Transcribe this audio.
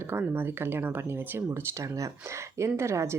அந்த மாதிரி கல்யாணம் பண்ணி வச்சு முடிச்சிட்டாங்க. எந்த ராஜ.